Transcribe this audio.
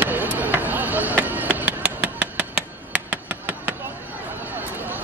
(no speech)